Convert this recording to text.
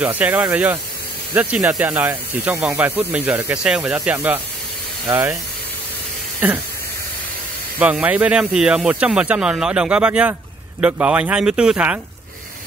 Rửa xe các bác thấy chưa? Rất chi là tiện lợi, chỉ trong vòng vài phút mình rửa được cái xe không phải ra tiệm đâu ạ. Đấy. Vâng, máy bên em thì 100% là lõi đồng các bác nhá. Được bảo hành 24 tháng.